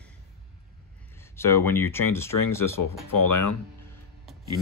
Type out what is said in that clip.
So when you change the strings, this will fall down. You